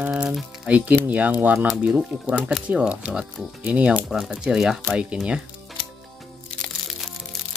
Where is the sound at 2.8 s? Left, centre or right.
Centre.